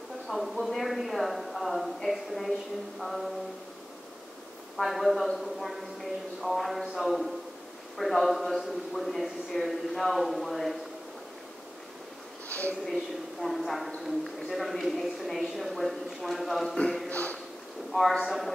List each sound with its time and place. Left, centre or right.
0.3 s a man's voice: centre
4.7 s a man's voice: centre
12.8 s a man's voice: centre
17.1 s a sound: left
17.9 s a man's voice: centre